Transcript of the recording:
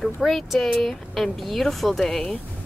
Great day and beautiful day.